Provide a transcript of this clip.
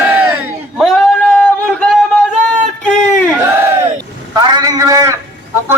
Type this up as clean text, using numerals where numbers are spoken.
मौलाना अबुल कलाम आजाद की। कार्यालिंगवेड.